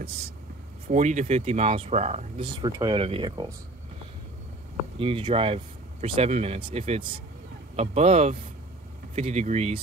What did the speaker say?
40 to 50 miles per hour. This is for Toyota vehicles. You need to drive for 7 minutes. If it's above 50 degrees,